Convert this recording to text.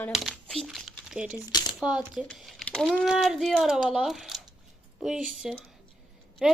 Yani Fit deriz biz, Fatih. Onun verdiği arabalar bu ikisi.